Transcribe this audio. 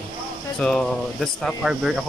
So the staff are very